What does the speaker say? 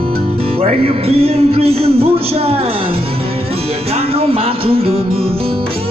Where you been drinking moonshine, you got no mind to lose.